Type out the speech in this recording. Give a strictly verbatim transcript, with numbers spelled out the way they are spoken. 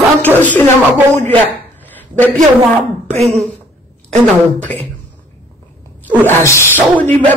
Kanto asu na mabɔ wo dua. Baabi a wɔabɛn ɛna wopɛ. Ahyɛ wo ni bɛ.